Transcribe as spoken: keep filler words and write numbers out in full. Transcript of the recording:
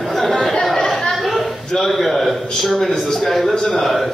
Doug uh, Sherman is this guy. He lives in a